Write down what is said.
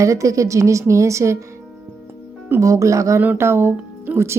বাইরে থেকে জিনিস নিয়ে এসে ভোগ লাগানোটাও উচিত।